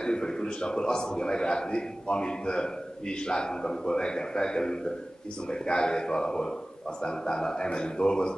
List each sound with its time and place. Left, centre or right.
0.0 s a man's voice: centre